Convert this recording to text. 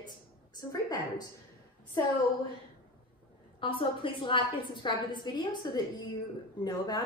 Some free patterns. So also please like and subscribe to this video so that you know about